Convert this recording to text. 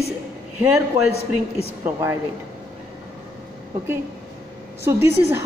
Hair coil spring is provided. Okay, so this is